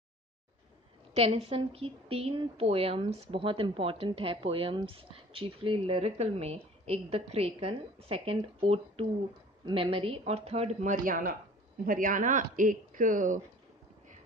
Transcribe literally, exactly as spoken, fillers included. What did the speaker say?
Tennyson की तीन poems बहुत इंपॉर्टेंट है, poems chiefly lyrical में। एक the Kraken, second Ode to Memory और थर्ड मरियाना। मरियाना एक।